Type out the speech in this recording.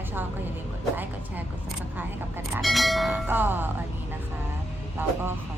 ชอบก็อย่าลืมกดไลค์ กดแชร์ กด subscribe ให้กับกันการด้วยนะคะ ก็วันนี้นะคะ เราก็ขอ